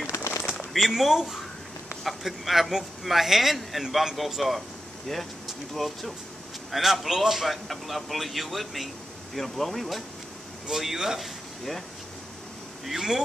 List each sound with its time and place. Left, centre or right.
0.0 s a sound: left
0.7 s a man's voice: centre
12.8 s speech: centre